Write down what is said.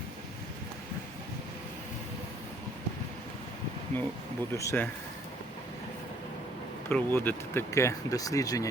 Ну, буду ще проводити таке дослідження.